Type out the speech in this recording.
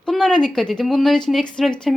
Bunlara dikkat edin. Bunlar için ekstra vitamin